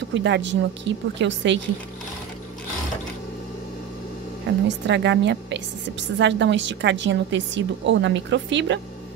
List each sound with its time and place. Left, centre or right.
0.1 s a woman's voice: right
4.6 s a woman's voice: right